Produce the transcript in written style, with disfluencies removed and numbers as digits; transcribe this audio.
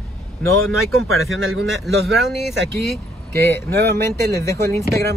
No, no hay comparación alguna. Los brownies aquí, que nuevamente les dejo el Instagram.